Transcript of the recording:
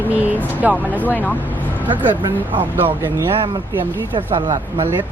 มีดอกมาแล้วด้วยเนาะ ถ้าเกิดมันออกดอกอย่างเงี้ยมันเตรียมที่จะสลัดเมล็ด